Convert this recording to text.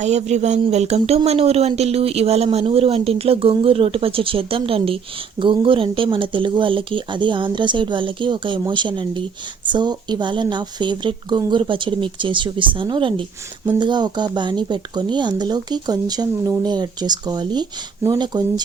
Hi everyone, welcome to మన ఊరు వంటిల్లు. ఇవాళ మన ఊరు వంటింట్లో గోంగూర రోటి పచ్చడి చేద్దాం రండి. గోంగూర అంటే మన తెలుగు వాళ్ళకి, అది ఆంధ్ర సైడ్ వాళ్ళకి ఒక ఎమోషన్ అండి. సో ఇవాళ నా ఫేవరెట్ గోంగూర పచ్చడి మీకు చేసి చూపిస్తాను రండి. ముందుగా ఒక బాణీ పెట్టుకొని అందులోకి కొంచెం నూనె యాడ్ చేసుకోవాలి. నూనె కొంచెం.